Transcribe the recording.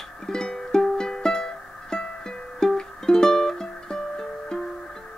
(no speech)